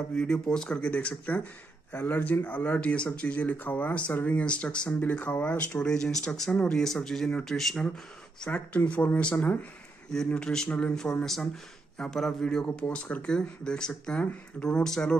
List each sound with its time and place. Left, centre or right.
0.1 s speech: centre
8.5 s speech: left
10.1 s speech: centre